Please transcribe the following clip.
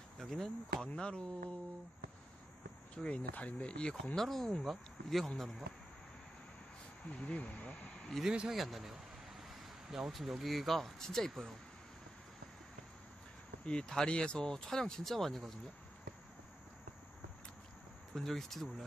여기는 광나루 쪽에 있는 다리인데 이게 광나루인가? 이게 광나루인가? 이 이름이 뭔가? 이름이 생각이 안 나네요. 근데 아무튼 여기가 진짜 이뻐요. 이 다리에서 촬영 진짜 많이 하거든요. 본 적 있을지도 몰라요.